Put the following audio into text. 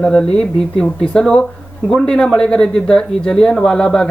ಜನರಲ್ಲಿ ಭೀತಿ ಹುಟ್ಟಿಸಲು ಗುಂಡಿನ ಮಳೆಗರೆದಿದ್ದ ಈ ಜಲಿಯನ್ ವಾಲಾಬಾಗ್.